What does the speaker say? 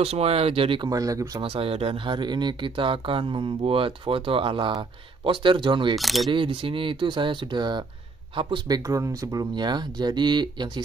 Semuanya, jadi kembali lagi bersama saya dan hari ini kita akan membuat foto ala poster John Wick. Jadi di sini itu saya sudah hapus background sebelumnya. Jadi yang